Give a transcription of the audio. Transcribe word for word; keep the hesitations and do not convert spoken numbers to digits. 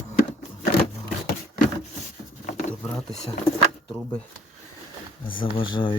Добратися, труби заважають.